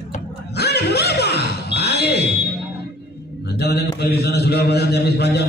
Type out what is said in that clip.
Ada berapa lagi. Ancamannya kembali di sana sudah banyak jamis panjang.